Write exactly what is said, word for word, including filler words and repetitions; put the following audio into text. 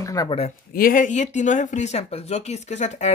करना पड़ा है। ये है, ये तीनों है फ्री सैंपल जो कि इसके साथ ऐड।